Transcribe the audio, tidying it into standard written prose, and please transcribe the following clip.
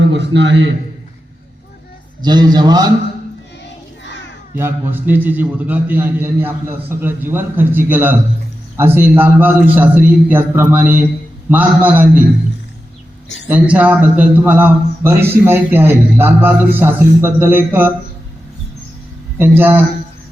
घोषणा आहे, जय जवान. या घोषणेची जी उद्गाती आहे, ज्यांनी आपलं सगळं जीवन खर्ची केलं असे लालबहादूर शास्त्री, त्याचप्रमाणे महात्मा गांधी यांच्याबद्दल तुम्हाला बरीचशी माहिती आहे. लालबहादूर शास्त्रींबद्दल एक त्यांच्या.